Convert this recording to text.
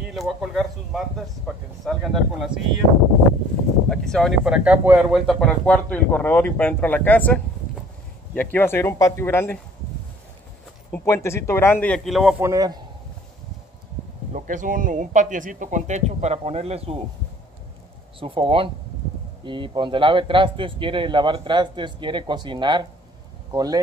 Y le voy a colgar sus matas para que salga a andar con la silla. Aquí se va a venir para acá, puede dar vuelta para el cuarto y el corredor y para dentro de la casa. Y aquí va a ser un patio grande, un puentecito grande, y aquí le voy a poner lo que es un patiecito con techo para ponerle su fogón. Y por donde lave trastes, quiere lavar trastes, quiere cocinar con leña.